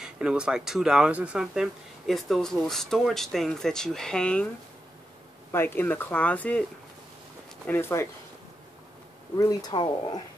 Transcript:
And it was like $2 and something. It's those little storage things that you hang like in the closet, and it's like really tall.